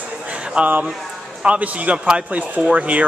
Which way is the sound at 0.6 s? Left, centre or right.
Right.